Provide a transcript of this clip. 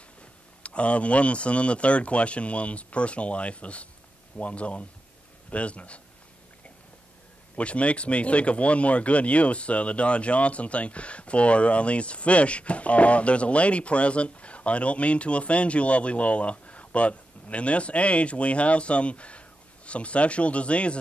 And then the third question, one's personal life is one's own business. Which makes me think of one more good use, the Don Johnson thing, for these fish. There's a lady present. I don't mean to offend you, lovely Lola, but in this age we have some sexual diseases.